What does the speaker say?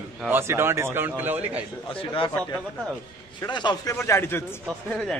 80 ଟଙ୍କା ଡିସକାଉଣ୍ଟ ଥିଲା ବୋଲି ଖାଇଲୁ। 80 ଟଙ୍କା। ସତ କଥା ଆଉ। ସେଟା ସବସ୍କ୍ରାଇବର ଜାଣିଛନ୍ତି। ସବସ୍କ୍ରାଇବର।